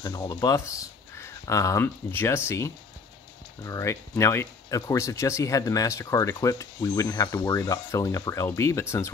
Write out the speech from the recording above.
And all the buffs. Jessie. All right. Now, of course, if Jessie had the MasterCard equipped, we wouldn't have to worry about filling up her LB, but since